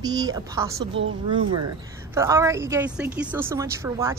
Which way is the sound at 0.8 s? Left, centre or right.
Right.